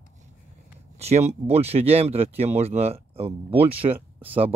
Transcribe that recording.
Чем больше диаметра, тем можно больше собрать.